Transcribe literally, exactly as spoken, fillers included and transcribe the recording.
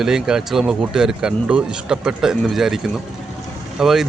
വിലയും കാഴ്ചകളും നമ്മൾ കൂട്ടുകാർ കണ്ടു ഇഷ്ടപ്പെട്ട് എന്ന് വിചാരിക്കുന്നു. അപ്പോൾ.